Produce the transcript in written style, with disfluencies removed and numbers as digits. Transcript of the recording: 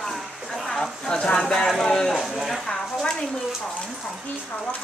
อาจารย์แบมือ นะคะ เพราะว่าในมือของพี่เขาว่า